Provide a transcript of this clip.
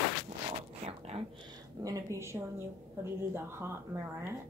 Countdown. I'm going to be showing you how to do the hot Marat.